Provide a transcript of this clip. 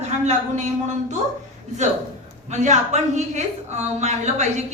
घाण लागू नये म्हणून तू जप. म्हणजे आपण ही हेच मानलं पाहिजे की.